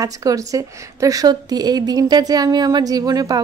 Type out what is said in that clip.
কাজ করছে। তো সত্যি এই দিনটা যে আমি আমার জীবনে পাবো।